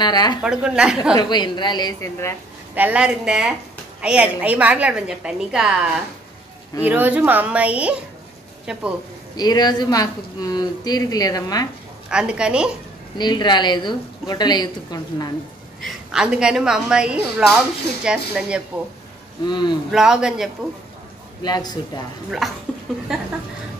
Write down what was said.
పడుకున్నారా? పోయినరా లేసిండ్రా? తెల్లారిందే. అయ్యా అవి మాట్లాడమని చెప్పాను నీకా. ఈరోజు మా అమ్మాయి చెప్పు. ఈరోజు మాకు తీరిక లేదమ్మా, అందుకని నీళ్ళు రాలేదు, గుడ్డలు ఎత్తుక్కుంటున్నాను. అందుకని మా అమ్మాయి వ్లాగ్ షూట్ చేస్తుందని చెప్పు. వ్లాగ్ అని చెప్పు. బ్లాక్ సూటా?